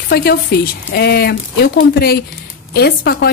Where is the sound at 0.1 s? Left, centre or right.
Left.